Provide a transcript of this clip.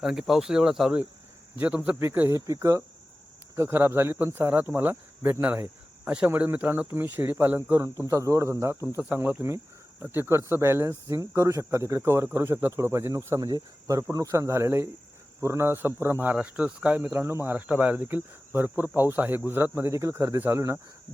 कारण की पाऊस एवढा चालू आहे, जे तुमचं पिकं हे पिकं तर खराब झाली, पण चारा तुम्हाला भेटणार आहे. अशामुळे मित्रांनो, तुम्ही शेळीपालन करून तुमचा जोडधंदा तुमचा चांगला तुम्ही तिकडचं बॅलन्सिंग करू शकता, तिकडे कवर करू शकता थोडं पाहिजे. नुकसान म्हणजे भरपूर नुकसान झालेलं आहे पूर्ण संपूर्ण महाराष्ट्रच काय मित्रांनो, महाराष्ट्राबाहेर देखील भरपूर पाऊस आहे. गुजरातमध्ये देखील खरेदी चालू आहे ना.